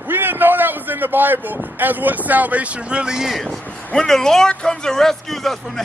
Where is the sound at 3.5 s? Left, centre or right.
Centre.